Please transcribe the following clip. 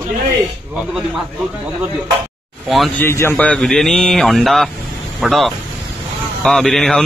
ପହଞ୍ଚି ଯାଇଛି ଆମ ପାଖରେ ବିରିୟାନୀ, ଅଣ୍ଡା ବଟ। ହଁ, ବିରିୟାନୀ ଖାଉନୁ।